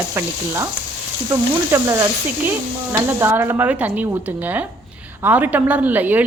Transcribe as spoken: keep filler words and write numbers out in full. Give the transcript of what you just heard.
Add பண்ணிக்கலாம். இப்போ மூணு டம்ளர் அரிசிக்கு நல்லா தாராளமாகவே தண்ணி ஊற்றுங்க. ஆறு டம்ளர் இல்லை, ஏழு.